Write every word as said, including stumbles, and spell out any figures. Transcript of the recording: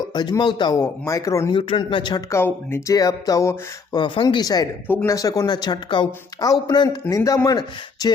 અજમાવતા હો, માઇક્રોન્યુટ્રન્ટના છંટકાવ નીચે આપતા હો, ફંગીસાઇડ ફૂગનાશકોના છંટકાવ, આ ઉપરાંત નિંદામણ જે.